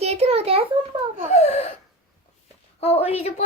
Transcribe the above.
얘들아, 내 손 봐봐. 이제.